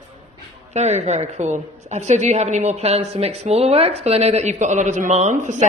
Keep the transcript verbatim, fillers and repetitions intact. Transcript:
Very, very cool. So do you have any more plans to make smaller works? Because I know that you've got a lot of demand for